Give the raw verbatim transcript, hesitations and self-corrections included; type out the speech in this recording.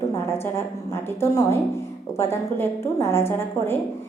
নাড়াচাড়া, মাটি তো নয়, উপাদানগুলো একটু নাড়াচাড়া করে।